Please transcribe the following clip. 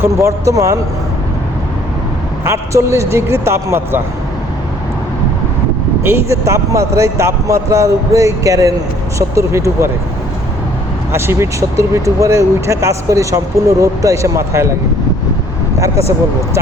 এখন বর্তমান 48 ডিগ্রি তাপমাত্রা। এই যে তাপমাত্রা, এই তাপমাত্রার উপরে এই ক্যারেন 70 ফিট উপরে, 80 ফিট 70 ফিট উপরে উঠে কাজ করে সম্পূর্ণ রোদটা এসে মাথায় লাগে। কার কাছে বলবো?